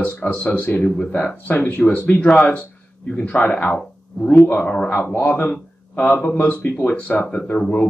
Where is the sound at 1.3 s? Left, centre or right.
Left.